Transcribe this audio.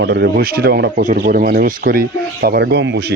মটরের ভুসিটাও আমরা প্রচুর পরিমাণে ইউজ করি। তারপরে গম ভুসি।